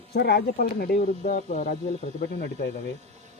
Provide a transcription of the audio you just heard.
Sir, ರಾಜ್ಯಪಾಲರ ನಡೆ ವಿರುದ್ಧ ರಾಜ್ಯದಲ್ಲಿ ಪ್ರತಿಭಟನೆ ನಡೀತಾ ಇದ್ದಾವೆ.